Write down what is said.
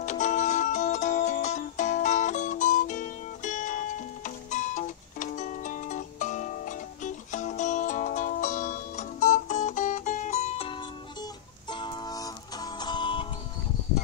(no speech)